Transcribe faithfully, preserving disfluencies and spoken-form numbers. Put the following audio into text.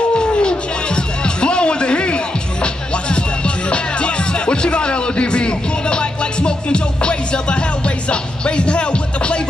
Flow with the heat. What you got, L O D B? Pull the mic like smoking Joe Frazier, the Hellraiser, raising hell with the flavor.